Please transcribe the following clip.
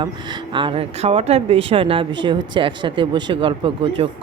আর খাওয়াটা বিষয় না, বিষয় হচ্ছে একসাথে বসে গল্প গুজব।